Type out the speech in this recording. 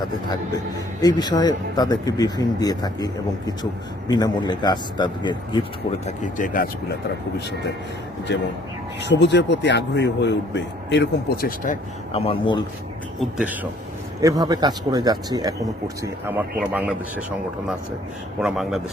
সাথে থাকবে, এই বিষয়ে তাদেরকে ব্রিফিং দিয়ে থাকি এবং কিছু বিনামূল্যে গাছ তাদেরকে গিফট করে থাকি, যে গাছগুলো তারা ভবিষ্যতে যেমন সবুজের প্রতি আগ্রহী হয়ে উঠবে, এরকম প্রচেষ্টায় আমার মূল উদ্দেশ্য। এভাবে কাজ করে যাচ্ছি, এখনো করছি। আমার পুরো বাংলাদেশের সংগঠন আছে, পুরো বাংলাদেশ।